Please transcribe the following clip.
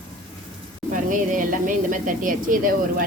பாருங்கள், இதை எல்லாமே இந்த மாதிரி தட்டியாச்சு. இதை ஒரு